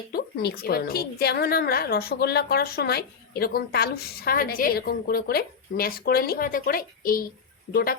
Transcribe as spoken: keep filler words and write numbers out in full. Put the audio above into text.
একটু মিক্স করে নেব। ঠিক যেমন আমরা রসগোল্লা করার সময় এরকম তালুর সাহায্যে এরকম করে করে ম্যাশ করে নিই, হয়তো করে এই ডোটা।